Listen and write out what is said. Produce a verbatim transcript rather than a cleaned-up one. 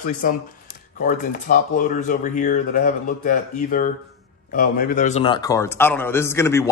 Some cards in top loaders over here that I haven't looked at either. Oh, maybe those are not cards. I don't know. This is gonna be